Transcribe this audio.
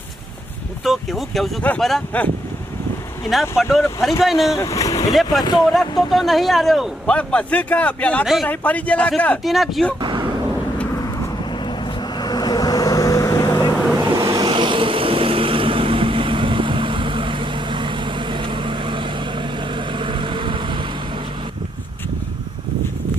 હું તો કેવું કેવું છું ખબર હે? એના પડોર ફરી જાય ને એટલે પછી ઓળખતો તો નહીં આર્યો. પણ પછી કે પેલા તો નહીં ફરી ગયેલા કે? પછી કૂટી નાખ્યું.